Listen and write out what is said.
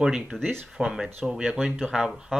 According to this format. So we are going to have